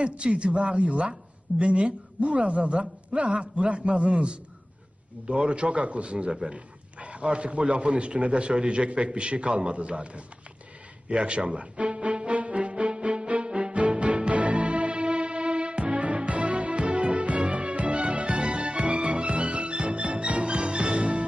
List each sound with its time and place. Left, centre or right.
0.0 s a man's voice: right
11.1 s music: right